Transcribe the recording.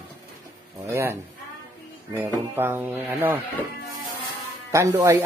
O, ayan. Meron pang ano, Tanduay.